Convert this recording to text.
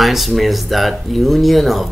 Means that union of